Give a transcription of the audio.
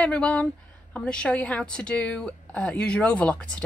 Everyone, I'm going to show you how to do use your overlocker today.